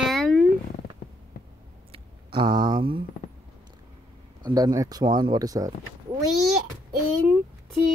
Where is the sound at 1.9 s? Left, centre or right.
Centre.